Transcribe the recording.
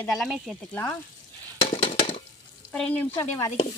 இதெல்லாமே சேர்த்துக்கலாம். இப்போ 2 நிமிஷம் அப்படியே வதக்கி.